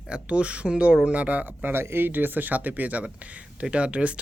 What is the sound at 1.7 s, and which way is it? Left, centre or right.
Speech, right.